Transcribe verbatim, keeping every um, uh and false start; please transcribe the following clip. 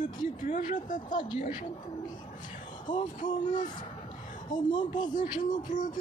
Pleasure the suggestion to me of homeless, of non-possession of property.